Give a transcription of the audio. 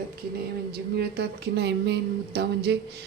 की नाही, म्हणजे मिळतात की नाही, मेन मुद्दा म्हणजे.